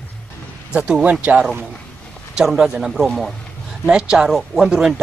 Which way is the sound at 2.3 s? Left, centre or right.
Centre.